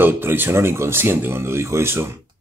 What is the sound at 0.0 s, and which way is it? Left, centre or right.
Speech, right.